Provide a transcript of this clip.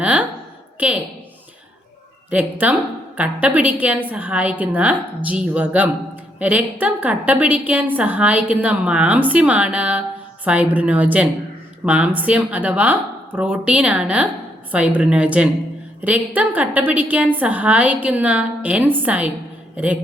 K. രക്തം കട്ട പിടിക്കാൻ സഹായിക്കുന്ന ജീവകം. രക്തം കട്ട പിടിക്കാൻ സഹായിക്കുന്ന മാംസ്യമാണ് ഫൈബ്രിനോജൻ. മാംസ്യം അഥവാ പ്രോട്ടീനാണ് ഫൈബ്രിനോജൻ. രക്തം കട്ട പിടിക്കാൻ സഹായിക്കുന്ന എൻസൈം.